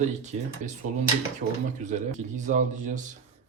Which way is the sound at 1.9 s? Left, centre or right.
Right.